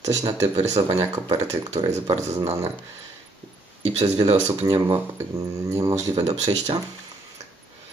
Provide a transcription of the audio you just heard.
Coś na typ rysowania koperty, które jest bardzo znane i przez wiele osób niemożliwe do przejścia.